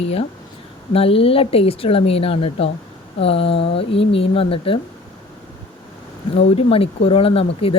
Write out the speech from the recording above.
ചെയ്യുക. നല്ല ടേസ്റ്റുള്ള മീനാണ് കേട്ടോ. ഈ മീൻ വന്നിട്ട് ഒരു മണിക്കൂറോളം നമുക്കിത്.